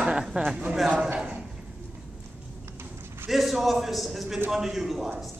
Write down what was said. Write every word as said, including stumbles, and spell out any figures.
About that. This office has been underutilized.